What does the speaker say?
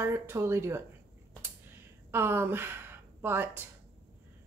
Totally do it. But